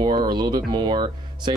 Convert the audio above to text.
Or a little bit more. Same.